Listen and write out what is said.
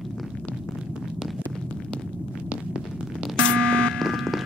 (no speech)